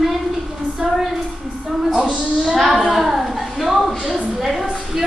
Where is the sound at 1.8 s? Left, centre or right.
Centre.